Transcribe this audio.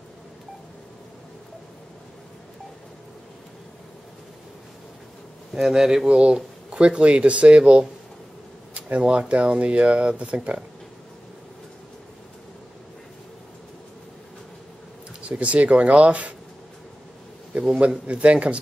And then it will quickly disable and lock down the ThinkPad. So you can see it going off. It will, when it then comes